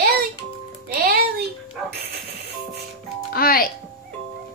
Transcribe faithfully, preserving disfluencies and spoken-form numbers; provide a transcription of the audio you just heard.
Lily, Lily. All right.